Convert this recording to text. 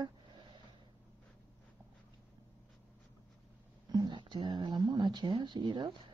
Lijkt wel een mannetje, hè? Zie je dat?